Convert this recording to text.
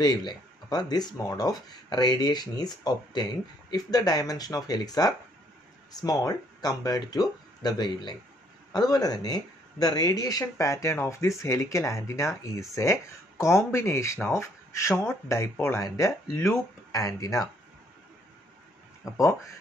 Wavelength. അപ്പോൾ this mode of radiation is obtained if the dimension of helix are small compared to the wavelength. അതുപോലെ തന്നെ the radiation pattern of this helical antenna is a combination of short dipole and loop antenna. അപ്പോൾ